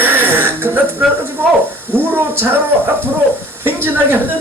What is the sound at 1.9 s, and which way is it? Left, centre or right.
A man's voice, right.